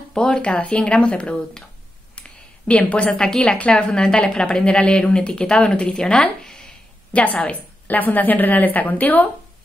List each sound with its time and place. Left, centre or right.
0.1 s speech: centre
2.7 s a woman's voice: left
3.1 s speech: centre
3.8 s speech: centre
4.5 s speech: left
6.4 s a sound: centre
7.1 s a woman's voice: left
7.9 s speech: left